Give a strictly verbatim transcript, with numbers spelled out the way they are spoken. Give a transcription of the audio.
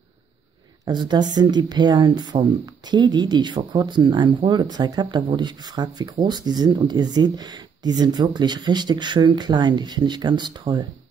Also das sind die Perlen vom Tedi, die ich vor kurzem in einem Haul gezeigt habe. Da wurde ich gefragt, wie groß die sind. Und ihr seht, die sind wirklich richtig schön klein. Die finde ich ganz toll.